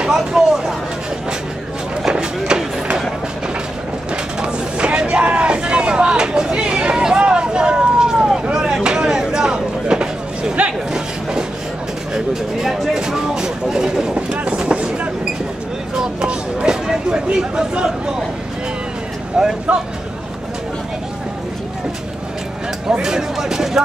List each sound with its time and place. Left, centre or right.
0.0 s speech: centre
2.0 s a sound: centre
4.4 s vehicle: right
12.1 s speech: centre
16.0 s speech: centre
19.3 s speech: centre
22.8 s speech: centre